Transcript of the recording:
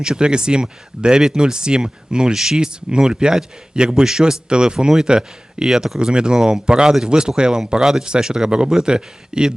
747 907 0605. Якби щось, телефонуйте. І я так розумію, Данило вам порадить, вислухає вам, порадить все, що треба робити. І